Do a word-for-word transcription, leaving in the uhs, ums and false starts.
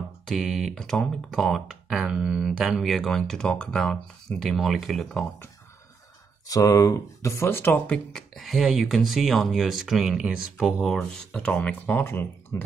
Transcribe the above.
The atomic part, and then we are going to talk about the molecular part. So the first topic here you can see on your screen is Bohr's atomic model.